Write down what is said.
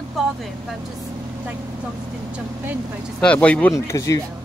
Bother him, but I'm just like, as long as he didn't jump in, but I just No, well you wouldn't, because you.